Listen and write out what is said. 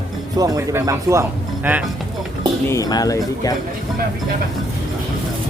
ช่วงมันจะเป็นบางช่วงฮะ นี่มาเลยพี่แก๊ป